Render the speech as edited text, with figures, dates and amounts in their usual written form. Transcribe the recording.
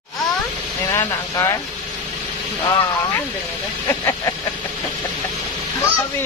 Inana ang car? Ah. Sabi.